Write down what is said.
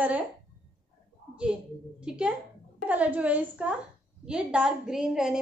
है ये, ठीक है। कलर जो है इसका ये डार्क ग्रीन रहने।